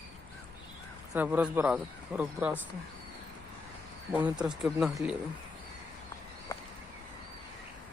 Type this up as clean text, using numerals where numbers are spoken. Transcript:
Треба розбирати рукбратство, бо вони трошки обнагліли.